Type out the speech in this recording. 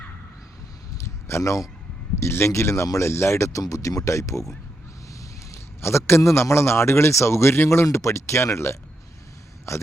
കാരണം ഇല്ലെങ്കിൽ നമ്മൾ എല്ലായിടത്തും ബുദ്ധിമുട്ടായി പോകും. അതൊക്കെ ഇന്ന് നമ്മളെ നാടുകളിൽ സൗകര്യങ്ങളുണ്ട് പഠിക്കാനുള്ള. അത്.